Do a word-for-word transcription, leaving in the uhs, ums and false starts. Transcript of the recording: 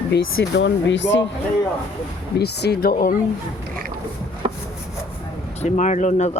Busy doon, busy. Busy doon. Si Marlon nag.